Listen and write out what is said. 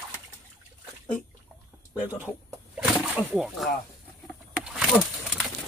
哎，不要做头！我靠！